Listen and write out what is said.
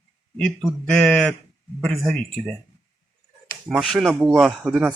І тут, де бризговик іде. Машина була 11.